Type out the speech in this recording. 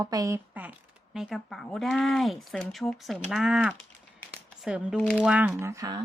ไปแปะในกระเป๋าได้ เสริมโชคเสริมลาภ เสริมดวงนะคะ